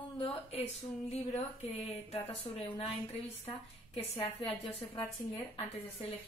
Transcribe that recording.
Mundo es un libro que trata sobre una entrevista que se hace a Joseph Ratzinger antes de ser elegido.